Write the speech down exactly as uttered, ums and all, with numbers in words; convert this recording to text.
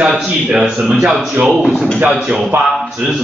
要记得什么叫九五，什么叫九八，只是。